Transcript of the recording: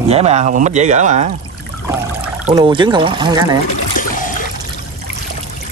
Dễ mà, không mít dễ gỡ mà. Ủa nuôi trứng không á, con cá này.